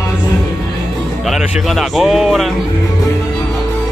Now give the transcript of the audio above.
Galera chegando agora.